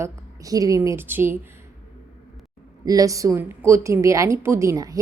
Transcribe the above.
हिरवी मिरची, लसूण, कोथिंबीर आणि पुदिना. हे.